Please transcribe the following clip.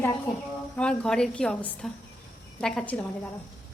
দেখো আমার ঘরের কি অবস্থা, দেখাচ্ছি তোমাদের, দাঁড়াও।